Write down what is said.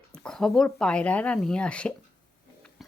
খবর পায়রারা নিয়ে আসে।